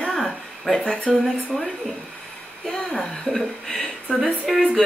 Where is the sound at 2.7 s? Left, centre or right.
Centre.